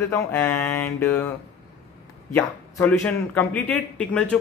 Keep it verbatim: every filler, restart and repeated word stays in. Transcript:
देता हूँ एंड या solution completed, टिक मिल चुका।